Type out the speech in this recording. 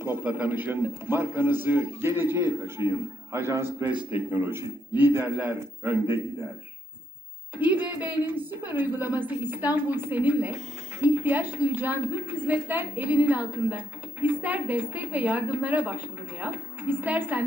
Kop'la tanışın, markanızı geleceğe taşıyın. Ajans Press Teknoloji. Liderler önde gider. İBB'nin süper uygulaması İstanbul Seninle, ihtiyaç duyacağın tüm hizmetler elinin altında. İster destek ve yardımlara başvurunu yap, istersen